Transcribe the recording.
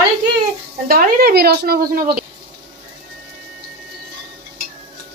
ଦଳିକି ଦଳିଦେବି ରସୁଣ ଫସୁଣ ପକେଇ।